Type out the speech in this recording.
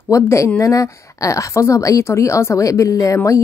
وابدا ان أنا احفظها باي طريقه، سواء بالمية.